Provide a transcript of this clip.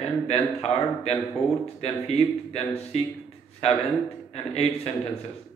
Then third, then fourth, then fifth, then sixth, seventh and eighth sentences.